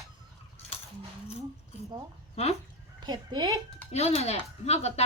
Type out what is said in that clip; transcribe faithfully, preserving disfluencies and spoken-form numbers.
อืมกินบ่ ฮะ เผ็ดดิ เนื้อนั่นแหละเฮาก็ต